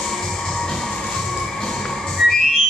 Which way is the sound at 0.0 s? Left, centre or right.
Centre.